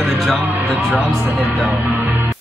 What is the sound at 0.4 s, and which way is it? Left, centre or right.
Speech, right.